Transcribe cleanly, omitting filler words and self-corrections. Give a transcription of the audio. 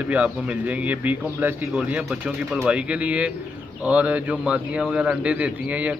भी आपको मिल जाएंगी। ये बी कॉम्प्लेक्स की गोलियां बच्चों की पलवाई के लिए, और जो मादियाँ वगैरह अंडे देती हैं या।